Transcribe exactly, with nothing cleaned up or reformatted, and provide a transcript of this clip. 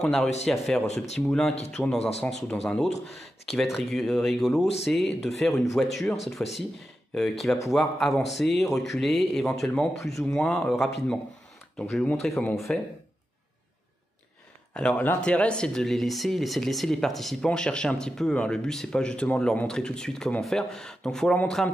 On a réussi à faire ce petit moulin qui tourne dans un sens ou dans un autre. Ce qui va être rigolo, c'est de faire une voiture, cette fois-ci, euh, qui va pouvoir avancer, reculer, éventuellement plus ou moins euh, rapidement. Donc je vais vous montrer comment on fait. Alors l'intérêt, c'est de les laisser, c'est de laisser les participants chercher un petit peu, hein. Le but, c'est pas justement de leur montrer tout de suite comment faire. Donc il faut leur montrer un